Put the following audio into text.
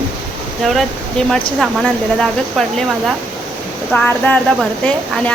जेवढा डीमार्टचे सामान आणलेला जागच पडले माझा, तर तो अर्धा अर्धा भरते आणि.